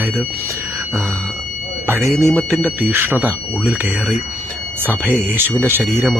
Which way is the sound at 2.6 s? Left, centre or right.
Right.